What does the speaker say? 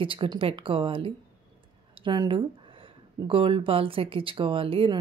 ఎక్కించుకుని పెట్టుకోవాలి. 2 gold balls ఎక్కించుకోవాలి.